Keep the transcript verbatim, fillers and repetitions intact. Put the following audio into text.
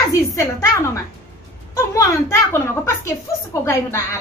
Aziz selatanoma o moantakono ma ko parce que fus ko gaynuɗa.